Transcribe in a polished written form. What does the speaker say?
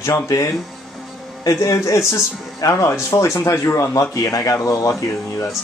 Jump in. It's just, I don't know, I just felt like sometimes you were unlucky and I got a little luckier than you. That's.